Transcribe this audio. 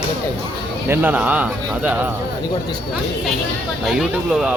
నిన్ననా? అదా? అది కూడా తీసుకోండి. నా యూట్యూబ్లో.